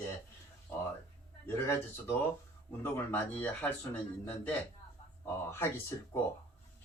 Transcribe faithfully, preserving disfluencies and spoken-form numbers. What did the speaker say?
어, 여러 가지 저도 운동을 많이 할 수는 있는데 어, 하기 싫고.